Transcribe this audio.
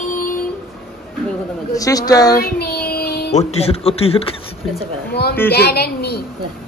Sister, O T shirt, O T shirt. Mom, Dad and me.